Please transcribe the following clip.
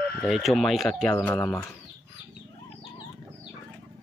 Le echo maíz caqueado nada más.